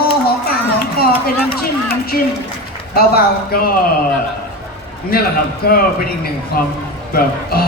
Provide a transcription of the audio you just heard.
หอมปากหอมคอเป็นน้ำจิ้มน้ำจิ้มเบา ก็ เนี่ยแหละครับก็เป็นอีกหนึ่งความแบบ